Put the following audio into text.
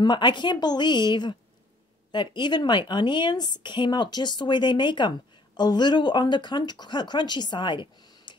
I can't believe that even my onions came out just the way they make them. A little on the crunchy side.